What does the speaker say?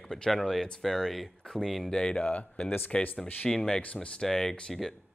But generally it's very clean data. In this case, the machine makes mistakes. You get